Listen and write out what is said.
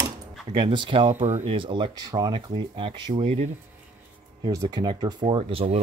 Again, this caliper is electronically actuated. Here's the connector for it. There's a little